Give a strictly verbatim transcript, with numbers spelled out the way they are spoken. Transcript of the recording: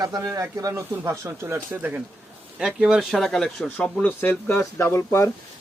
কাতানের একেবারে নতুন ভার্সন চলে আসছে, দেখেন একেবারে সেরা কালেকশন, সবগুলো সেলফ কাজ, ডাবল পার।